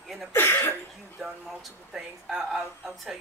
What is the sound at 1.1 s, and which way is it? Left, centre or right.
Speech, centre.